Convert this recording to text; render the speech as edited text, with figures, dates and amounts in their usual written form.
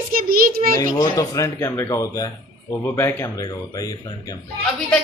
इसके बीच में। नहीं, वो तो फ्रंट कैमरे का होता है, वो बैक कैमरे का होता है, ये फ्रंट कैमरे। अभी तक।